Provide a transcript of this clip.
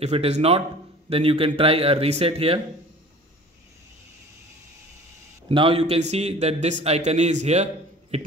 If it is not, then you can try a reset here. Now you can see that this icon is here. It